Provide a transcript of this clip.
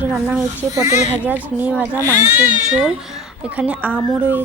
রান্না হয়েছে পটল ভাজা, ঝিঙে ভাজা, মাংসের ঝোল, এখানে আমও রয়েছে।